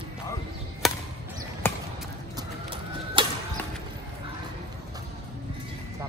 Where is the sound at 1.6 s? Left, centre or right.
Centre.